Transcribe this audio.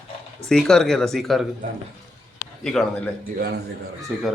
സീക്കാർക്ക് ഏതാ? സീക്കാർക്ക് ഈ കാണുന്നില്ലേ? ഈ കാണുന്ന സീക്കാർ. സീക്കാർ.